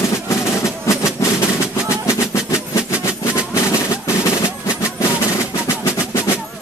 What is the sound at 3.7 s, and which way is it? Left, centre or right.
Drum, left.